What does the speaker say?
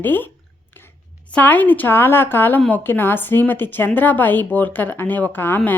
సాయిని చాలా కాలం మొక్కిన శ్రీమతి చంద్రాబాయి బోర్కర్ అనే ఒక ఆమె.